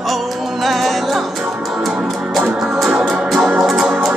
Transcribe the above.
All night long.